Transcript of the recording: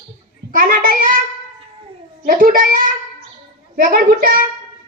કાના ડાયા, Nathu ડાયા, વેગણ ભુટ્ટા.